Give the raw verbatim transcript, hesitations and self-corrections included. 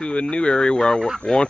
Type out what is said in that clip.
To a new area where I want.